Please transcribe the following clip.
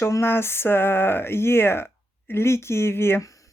У нас є літієві.